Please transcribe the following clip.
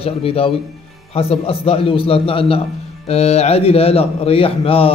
البيضاوي. حسب الاصداء اللي وصلتنا ان عادل هلا ريح مع.